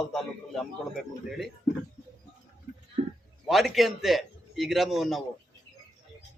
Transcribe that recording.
ತಾಲೂಕಲ್ಲಿ ಹಮ್ಮಿಕೊಳ್ಬೇಕು ಅಂತೇಳಿ ವಾಡಿಕೆಯಂತೆ ಈ ಗ್ರಾಮವನ್ನು ನಾವು.